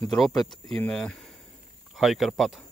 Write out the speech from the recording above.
Drop it in a hiker path.